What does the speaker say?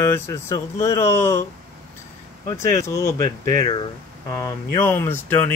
It's a little, I would say it's a little bit bitter. You almost don't